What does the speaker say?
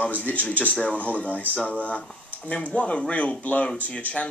I was literally just there on holiday, so... I mean, what a real blow to your chance.